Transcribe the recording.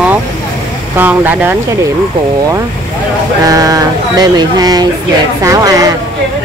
Con đã đến cái điểm của B12 6A.